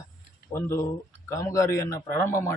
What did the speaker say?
ಒಂದು ಕಾಮಗಾರಿಯನ್ನು ಪ್ರಾರಂಭ ಮಾಡಿ.